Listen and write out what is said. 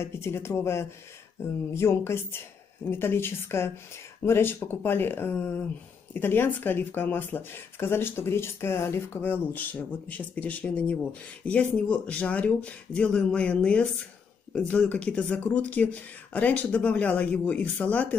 5-литровая емкость металлическая. Мы раньше покупали итальянское оливковое масло. Сказали, что греческое оливковое лучше. Вот мы сейчас перешли на него. Я с него жарю, делаю майонез, делаю какие-то закрутки. Раньше добавляла его и в салаты.